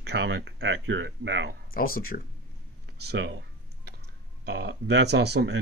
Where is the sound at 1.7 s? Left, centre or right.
Left.